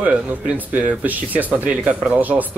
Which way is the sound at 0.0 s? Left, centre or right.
Right.